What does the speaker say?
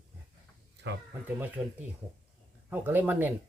ครับ มันจะมาชนที่6เขาก็เลยมาเน้น